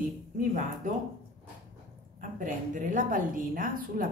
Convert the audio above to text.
Mi vado a prendere la pallina sulla